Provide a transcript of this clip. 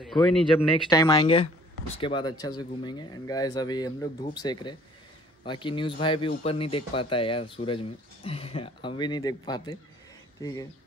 कोई नहीं, जब नेक्स्ट टाइम आएंगे उसके बाद अच्छा से घूमेंगे। एंड गाइस अभी हम लोग धूप सेक रहे, बाकी न्यूज़ भाई भी ऊपर नहीं देख पाता है यार सूरज में, हम भी नहीं देख पाते, ठीक है।